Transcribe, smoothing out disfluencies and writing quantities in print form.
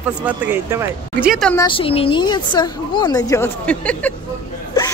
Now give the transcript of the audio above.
Посмотреть, давай. Где там наша именинница? Вон идет.